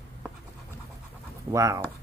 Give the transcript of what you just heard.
Wow.